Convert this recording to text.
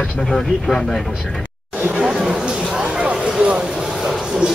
の方にご案内申し上げます。